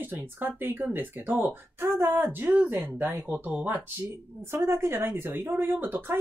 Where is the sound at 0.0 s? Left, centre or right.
Right.